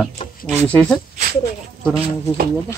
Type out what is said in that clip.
විශේෂ? කුරුණ විශේෂ කීයද?